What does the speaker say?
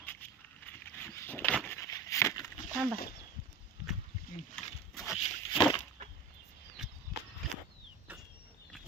थांबा.